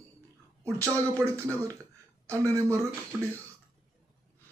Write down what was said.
உற்சாகப்படுத்தினவர். அண்ணனை மறக்க முடியாது.